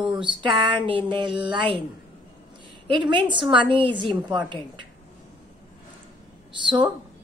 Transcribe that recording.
Stand in a line. It means money is important. So,